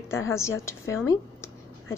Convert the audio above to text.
That has yet to fail me. I